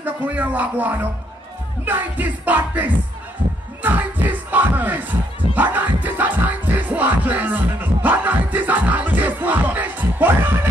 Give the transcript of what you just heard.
Look where you are going on. 90s badness. 90s badness. A 90s, a 90s badness. A 90s, a 90s badness.